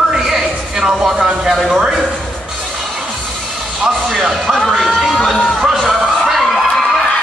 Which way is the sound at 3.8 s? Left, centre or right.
Centre.